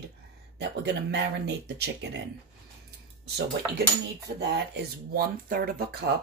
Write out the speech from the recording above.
That we're going to marinate the chicken in. So what you're going to need for that is 1/3 of a cup.